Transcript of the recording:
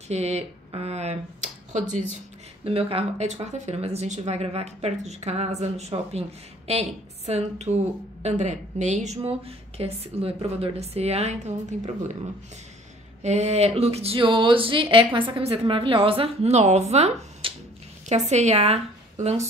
Porque a rodízio do meu carro é de quarta-feira, mas a gente vai gravar aqui perto de casa, no shopping em Santo André mesmo, que é provador da C&A, então não tem problema. Look de hoje é com essa camiseta maravilhosa, nova, que a C&A lançou.